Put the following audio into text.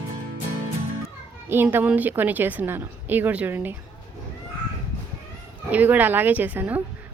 ఇంతకుముందు కొన్ని చేస్తున్నాను. ఇవి కూడా చూడండి, ఇవి కూడా అలాగే చేశాను.